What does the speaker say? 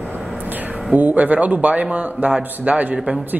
O Everaldo Baiman, da Rádio Cidade, ele pergunta o